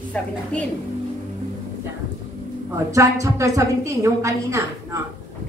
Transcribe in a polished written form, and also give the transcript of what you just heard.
17. Oh, John chapter 17, yung kanina. No?